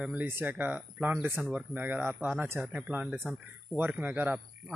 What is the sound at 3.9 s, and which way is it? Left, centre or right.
Speech, right.